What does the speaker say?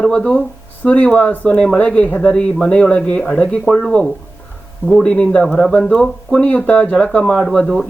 ಬರುವುದು. ಸುರಿಯುವ ಸೊನೆ ಮಳೆಗೆ ಹೆದರಿ ಮನೆಯೊಳಗೆ ಅಡಗಿಕೊಳ್ಳುವವು. ಗೂಡಿನಿಂದ ಹೊರಬಂದು ಕುಣಿಯುತ್ತ ಜಳಕ ಮಾಡುವುದು.